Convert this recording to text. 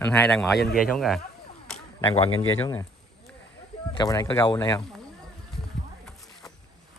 Anh hai đang mọi trên kia xuống rồi. Đang quằn trên kia xuống nè. Coi bên này có gâu bên đây không?